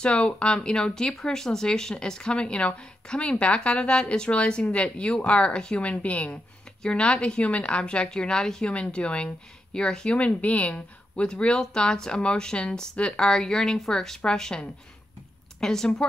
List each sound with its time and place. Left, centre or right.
0.0 s speech: left
5.8 s speech: left
6.8 s speech: left
8.1 s a woman's voice: centre
8.6 s speech: left
9.8 s a woman's voice: centre
10.1 s speech: left
11.2 s a woman's voice: left